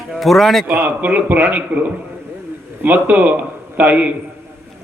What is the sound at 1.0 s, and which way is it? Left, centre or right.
Speech, right.